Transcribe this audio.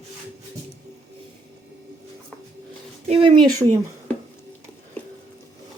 І вимішуємо.